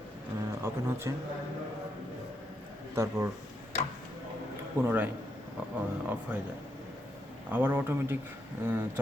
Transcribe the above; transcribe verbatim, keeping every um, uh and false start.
Open হচ্ছে, তারপর পুনরায় অফ হয়ে যায়, আবার অটোমেটিক।